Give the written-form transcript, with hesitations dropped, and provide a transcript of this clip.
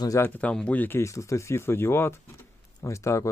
Взяти там будь-який світлодіод. Ось так.